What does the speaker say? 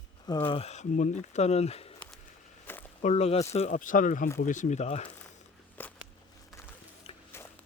한번 일단은 올라가서 앞산을 한번 보겠습니다.